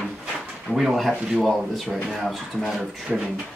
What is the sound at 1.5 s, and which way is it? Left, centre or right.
Speech, centre.